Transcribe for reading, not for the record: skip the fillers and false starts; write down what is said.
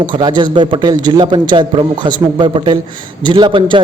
રાજેશભાઈ પટેલ, જિલ્લા પંચાયત પ્રમુખ હસમુખભાઈ પટેલ, જિલ્લા પંચાયત.